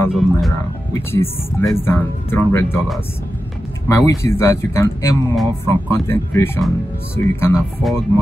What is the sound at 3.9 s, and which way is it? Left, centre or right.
Speech, centre.